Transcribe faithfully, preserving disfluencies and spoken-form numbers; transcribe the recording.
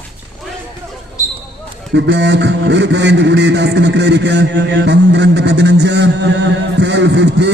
Block. ഒരു point കൂടി task മക്രേരിക്ക്. പന്ത്രണ്ട് പതിനഞ്ച്, ട്വൽവ് ഫിഫ്റ്റീൻ.